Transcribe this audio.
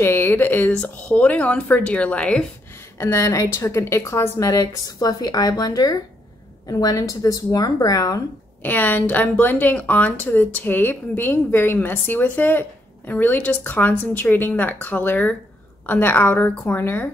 Shade is holding on for dear life. And then I took an It Cosmetics fluffy eye blender and went into this warm brown. And I'm blending onto the tape and being very messy with it and really just concentrating that color on the outer corner.